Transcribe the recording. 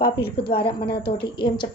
పిలుపు ద్వారా మనతోటి ఏం